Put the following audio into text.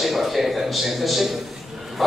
Είπα ποια ήταν η σύνθεση.